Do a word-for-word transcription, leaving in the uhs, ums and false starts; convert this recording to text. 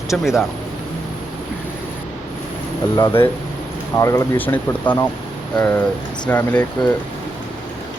ലക്ഷ്യം ഇതാണ്. അല്ലാതെ ആളുകളെ ഭീഷണിപ്പെടുത്താനോ ഇസ്ലാമിലേക്ക്.